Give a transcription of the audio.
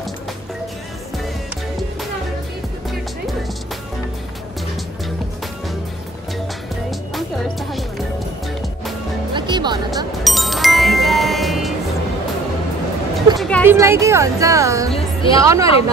ल के भन त? तिमीलाई के भन्छ? यहाँ अनुहार हेर्न।